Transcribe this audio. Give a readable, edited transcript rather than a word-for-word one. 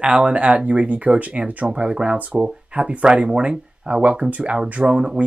Alan at UAV Coach and Drone Pilot Ground School. Happy Friday morning. Welcome to our Drone